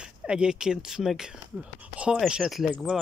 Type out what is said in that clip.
Egyébként meg, ha esetleg valaki